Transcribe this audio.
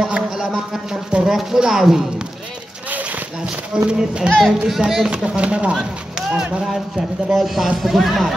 Ang kalamangan ng Purok Mulawin. Last 4 minutes and 30 seconds to Carmaran. Carmaran, shot the ball, pass to Guzman.